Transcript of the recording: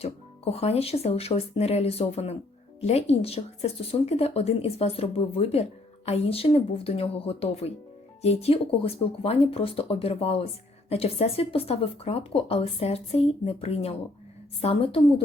Кохання, що залишилось нереалізованим. Для інших це стосунки, де один із вас зробив вибір, а інший не був до нього готовий. Є й ті, у кого спілкування просто обірвалось, наче всесвіт поставив крапку, але серце їй не прийняло. Саме тому.